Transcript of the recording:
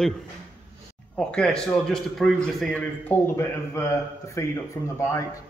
Okay, so just to prove the theory, we've pulled a bit of the feed up from the bike.